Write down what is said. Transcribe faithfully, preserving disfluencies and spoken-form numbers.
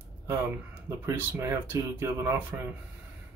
Um, the priest may have to give an offering.